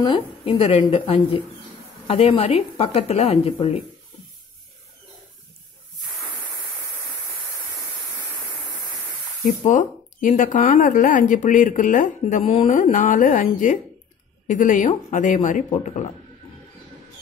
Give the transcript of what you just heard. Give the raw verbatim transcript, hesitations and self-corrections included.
இந்த ரெண்டு அஞ்சு, அதே மாதிரி பக்கத்தில் அஞ்சு புள்ளி. இப்போது இந்த கார்னரில் அஞ்சு புள்ளி இருக்குல்ல, இந்த மூணு நாலு அஞ்சு இதுலேயும் அதே மாதிரி போட்டுக்கலாம்.